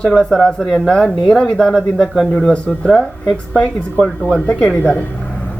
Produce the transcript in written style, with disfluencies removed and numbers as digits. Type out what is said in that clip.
ಸರಾಸರಿಯನ್ನ ನೇರ ವಿಧಾನದಿಂದ ಕಂಡುಹಿಡಿಯುವ ಸೂತ್ರ X pi is equal to ಅಂತ ಕೇಳಿದ್ದಾರೆ.